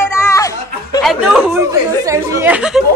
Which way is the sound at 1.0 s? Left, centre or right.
Centre.